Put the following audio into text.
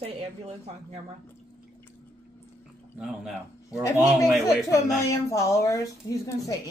Say ambulance on camera. I don't know. We're a long way away from that. If he makes it to a million followers, he's going to say